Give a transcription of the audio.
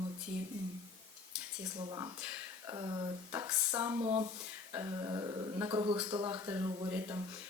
Ці слова. Так само на круглих столах теж говорять там.